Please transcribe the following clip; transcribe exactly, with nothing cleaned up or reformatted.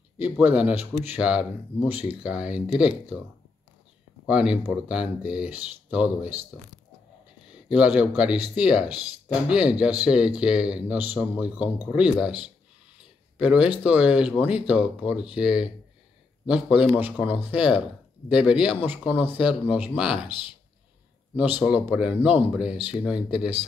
Y puedan escuchar música en directo. Cuán importante es todo esto. Y las Eucaristías también, ya sé que no son muy concurridas, pero esto es bonito porque nos podemos conocer, deberíamos conocernos más, no solo por el nombre, sino interesar.